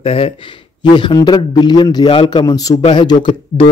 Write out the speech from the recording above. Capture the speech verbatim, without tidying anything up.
है। ये सौ बिलियन रियाल का मंसूबा है जो कि।